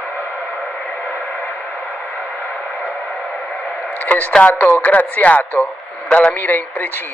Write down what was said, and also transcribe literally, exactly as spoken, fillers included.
È stato graziato dalla mira imprecisa.